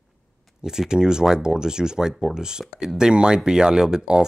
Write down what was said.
If you can use white borders, use white borders. They might be a little bit off.